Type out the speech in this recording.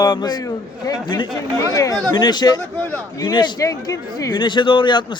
Ağamız Sen kimsin? Güneşe Sen kimsin? Güneşe doğru yatmış.